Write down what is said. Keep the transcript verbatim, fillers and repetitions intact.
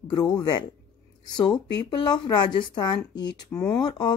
grow well. So people of Rajasthan eat more of